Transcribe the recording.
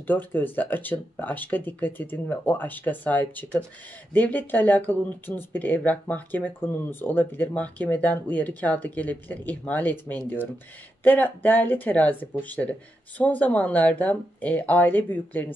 Dört gözle açın ve aşka dikkat edin ve o aşka sahip çıkın. Devletle alakalı unuttuğunuz bir evrak, mahkeme konunuz olabilir. Mahkemeden uyarı kağıdı gelebilir. İhmal etmeyin diyorum. Değerli terazi burçları, son zamanlarda aile büyükleriniz